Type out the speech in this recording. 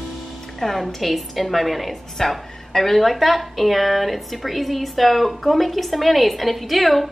taste in my mayonnaise. So I really like that, and it's super easy, so go make you some mayonnaise. And if you do,